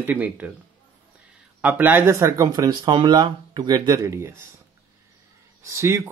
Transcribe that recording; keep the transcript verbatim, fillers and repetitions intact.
Centimeter. Apply the circumference formula to get the radius. C.